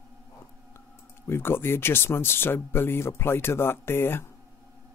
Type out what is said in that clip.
We've got the adjustments, which I believe apply to that there.